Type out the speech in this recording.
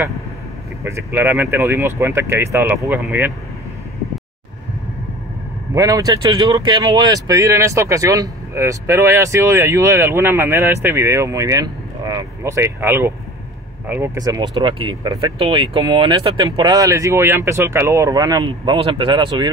Y pues claramente nos dimos cuenta que ahí estaba la fuga. Muy bien. Bueno, muchachos, yo creo que ya me voy a despedir en esta ocasión. Espero haya sido de ayuda de alguna manera este video. Muy bien. No sé, algo que se mostró aquí. Perfecto. Y como en esta temporada les digo, ya empezó el calor, vamos a empezar a subir.